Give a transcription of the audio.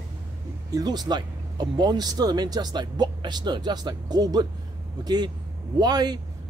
He looks like a monster, man, just like Brock Lesnar, just like Goldberg. Okay, why?